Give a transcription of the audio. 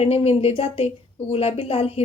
विणले जाते. गुलाबी, लाल, हिरवे.